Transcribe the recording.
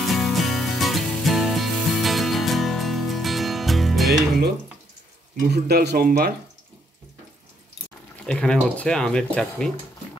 এই হলো মুসুর ডাল সম্বার, এখানে হচ্ছে আমের চাটনি।